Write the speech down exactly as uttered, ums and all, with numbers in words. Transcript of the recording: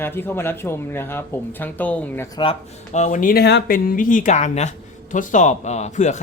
ที่เข้ามารับชมนะครับผมช่างโต้งนะครับเอ่อวันนี้นะฮะเป็นวิธีการนะทดสอบเอ่อเผื่อ